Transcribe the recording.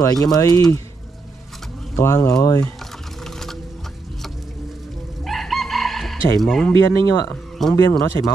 Rồi anh em ơi, toang rồi. Chảy máu biên đấy anh em ạ, móng biên của nó chảy máu.